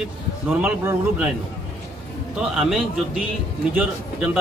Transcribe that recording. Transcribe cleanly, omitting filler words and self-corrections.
Normal blood group ନାଇଁନ। ତ ଆମେ ଯଦି ନିଜର ଯେନ୍ତା।